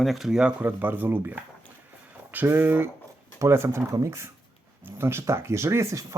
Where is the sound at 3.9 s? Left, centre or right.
Right.